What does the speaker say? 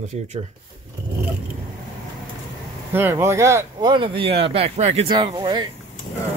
the future. All right, well, I got one of the back brackets out of the way.